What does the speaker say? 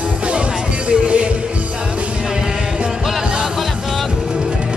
คนละเคิงคนละเคิง